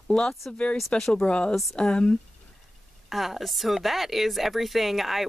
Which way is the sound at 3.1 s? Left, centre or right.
Centre.